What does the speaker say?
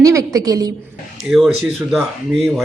व्यक्त केली. यावर्षीसुद्धा मी.